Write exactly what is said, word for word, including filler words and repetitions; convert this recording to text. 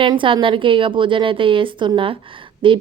Friends, అందరికీ ఇక పూజనైతే చేస్తున్నా.